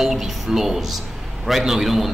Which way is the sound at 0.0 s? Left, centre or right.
Centre.